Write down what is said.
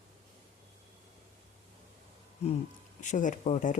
Sugar powder.